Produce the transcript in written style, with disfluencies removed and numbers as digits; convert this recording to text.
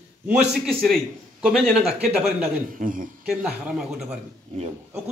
Ŋo sikki sere, ko me ɲana nga ke dabari ndangani. Ken na harama go dabari. O ku